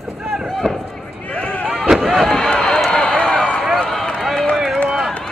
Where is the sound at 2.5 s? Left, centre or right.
Centre.